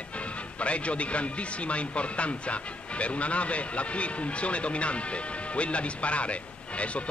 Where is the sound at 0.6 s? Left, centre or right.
Left.